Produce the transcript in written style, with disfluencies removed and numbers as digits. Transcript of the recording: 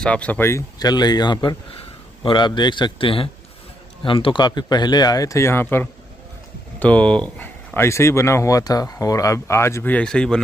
साफ़ सफाई चल रही है यहाँ पर। और आप देख सकते हैं, हम तो काफ़ी पहले आए थे यहाँ पर, तो ऐसे ही बना हुआ था और अब आज भी ऐसे ही बना।